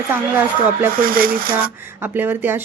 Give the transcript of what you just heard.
चांगला असतो, आपल्या कुलदेवीचा आपल्यावरती.